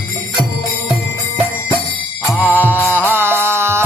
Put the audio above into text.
আহা।